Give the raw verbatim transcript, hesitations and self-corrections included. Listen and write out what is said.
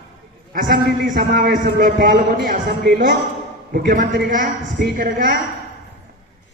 Assembly సమావేశంలో పాల్గొని అసెంబ్లీలో ముఖ్యమంత్రిగా, స్పీకర్గా.